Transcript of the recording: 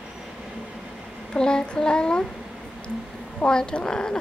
Black Lila, white Lila.